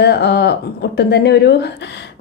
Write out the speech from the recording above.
ഒട്ടും തന്നെ ഒരു